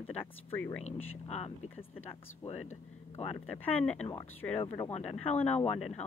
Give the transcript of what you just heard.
The ducks free range, because the ducks would go out of their pen and walk straight over to Wanda and Helena. Wanda and Helena.